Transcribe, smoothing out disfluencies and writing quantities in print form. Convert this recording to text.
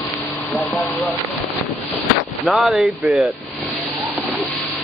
Not a bit.